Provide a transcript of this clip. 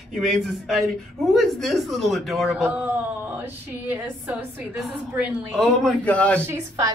Humane Society. Who is this little adorable? Oh, she is so sweet. This is Brynlee. Oh my God. She's 5.